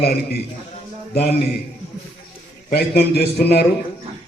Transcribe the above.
దాన్ని ప్రయత్నం చేస్తున్నారు.